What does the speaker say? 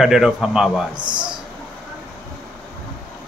Of Amavas.